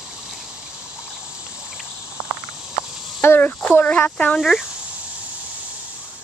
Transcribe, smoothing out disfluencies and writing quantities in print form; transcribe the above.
Another quarter half pounder.